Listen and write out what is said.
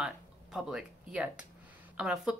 Not public yet. I'm gonna flip.